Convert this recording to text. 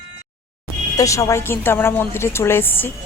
তো সবাই কিন্তু আমরা মন্দিরে চলে এসেছি।